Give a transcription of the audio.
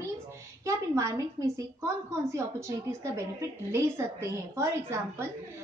Means कि आप environment में से कौन कौन सी अपॉर्चुनिटीज का बेनिफिट ले सकते हैं। For example,